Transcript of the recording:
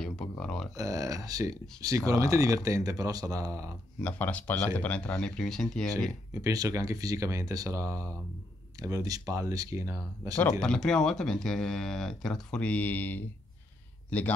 In poche parole. Sì, sicuramente divertente, però sarà da fare a spallate per entrare nei primi sentieri. Sì, io penso che anche fisicamente sarà a livello di spalle, schiena, da sentire. Però per la prima volta abbiamo tirato fuori le gambe.